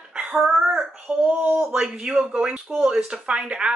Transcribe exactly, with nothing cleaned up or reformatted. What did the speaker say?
Her whole like view of going to school is to find out.